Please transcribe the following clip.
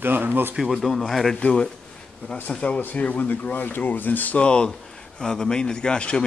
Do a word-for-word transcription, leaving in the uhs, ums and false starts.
Done. Most people don't know how to do it, but I, since I was here when the garage door was installed, uh, the maintenance guy showed me.